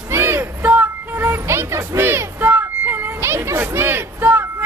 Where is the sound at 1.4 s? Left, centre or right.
Right.